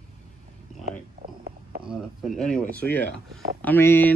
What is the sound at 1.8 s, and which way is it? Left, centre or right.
Speech, centre.